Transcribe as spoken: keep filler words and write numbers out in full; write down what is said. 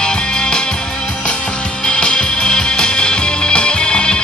(no speech)